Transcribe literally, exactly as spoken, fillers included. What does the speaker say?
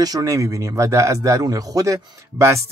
رو نمی‌بینیم و از درون خود بسته.